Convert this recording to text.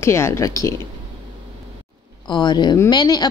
ख्याल रखिए। और मैंने।